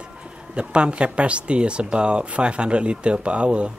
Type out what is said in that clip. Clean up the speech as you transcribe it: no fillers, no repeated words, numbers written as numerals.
The pump capacity is about 500 liter per hour.